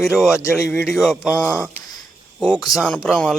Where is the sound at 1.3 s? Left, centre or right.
Left.